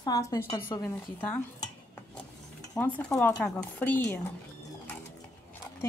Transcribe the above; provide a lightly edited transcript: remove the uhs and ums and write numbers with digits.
Fácil pra gente tá dissolvendo aqui, tá? Quando você coloca água fria, tem